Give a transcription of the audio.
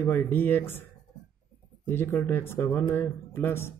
By d x is equal to x का 1 है plus.